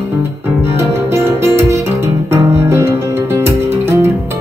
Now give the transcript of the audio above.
(no speech)